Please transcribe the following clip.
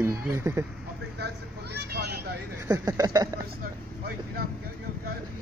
I think that's it for this kind of day, isn't it? Oi, get up, go.